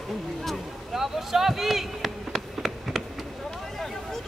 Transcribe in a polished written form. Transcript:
Brawo, Xavi!